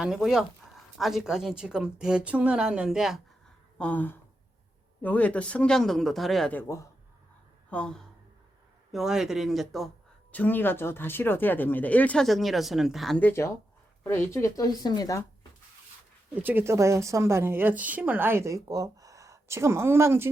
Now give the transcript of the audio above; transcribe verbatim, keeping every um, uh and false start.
아니고요. 아직까지 지금 대충 넣어놨는데 어, 요 위에 또 성장등도 달아야 되고 어, 요 아이들이 이제 또 정리가 또 다시로 돼야 됩니다. 일 차 정리로서는 다 안 되죠. 그리고 이쪽에 또 있습니다. 이쪽에 또 봐요. 선반에 심을 아이도 있고 지금 엉망진.